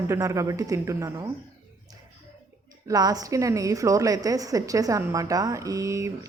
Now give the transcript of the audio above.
అంటున్నారు కాబట్టి తింటున్నాను. లాస్ట్కి నేను ఈ ఫ్లోర్లో అయితే సెట్ చేశాను అనమాట. ఈ.